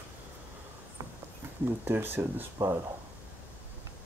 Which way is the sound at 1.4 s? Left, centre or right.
Right.